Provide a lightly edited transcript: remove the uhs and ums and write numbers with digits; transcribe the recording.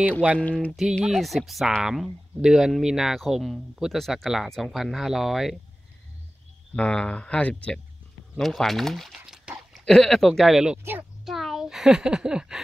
วันที่ 23 เดือนมีนาคม พุทธศักราช 2557 น้องขวัญ ตกใจเลยลูก ตกใจ。